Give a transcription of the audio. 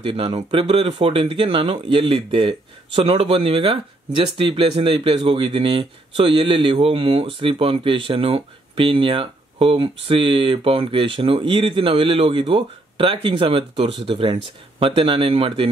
ನಾನು ಫೆಬ್ರವರಿ 14ಗೆ ನಾನು ಎಲ್ಲಿದ್ದೆ. ಸೊ ನೋಡ್ಬೋದು ನೀವೀಗ ಜಸ್ಟ್ ಈ ಪ್ಲೇಸಿಂದ ಈ ಪ್ಲೇಸ್ಗೆ ಹೋಗಿದ್ದೀನಿ. ಸೊ ಎಲ್ಲೆಲ್ಲಿ home, Shri Pavan creation, Peenya, home, Shri Pavan creation, ಈ ರೀತಿ ನಾವು ಎಲ್ಲೆಲ್ಲಿ ಹೋಗಿದ್ವೋ ಟ್ರ್ಯಾಕಿಂಗ್ ಸಮೇತ ತೋರಿಸುತ್ತೆ ಫ್ರೆಂಡ್ಸ್. ಮತ್ತೆ ನಾನೇನು ಮಾಡ್ತೀನಿ.